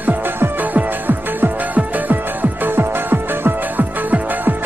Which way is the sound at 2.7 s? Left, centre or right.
Right.